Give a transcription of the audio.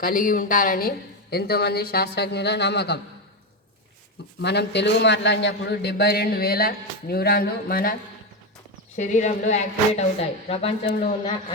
కలిగి ఉంటారని ఎంతోమంది శాస్త్రజ్ఞుల నమ్మకం. మనం తెలుగు మాట్లాడినప్పుడు 72,000 న్యూరాన్లు మన శరీరంలో యాక్టివేట్ అవుతాయి. ప్రపంచంలో ఉన్న.